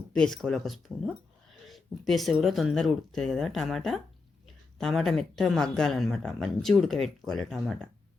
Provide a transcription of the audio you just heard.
ఉప్పు వేసుకోవాలి ఒక స్పూను. ఉప్పు వేస్తే కూడా తొందరగా ఉడుకుతుంది కదా టమాటా. టమాటా మెత్తగా మగ్గాలన్నమాట, మంచిగా ఉడకబెట్టుకోవాలి టమాటా.